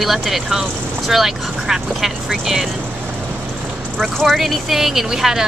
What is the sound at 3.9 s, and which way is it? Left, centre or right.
Speech, centre.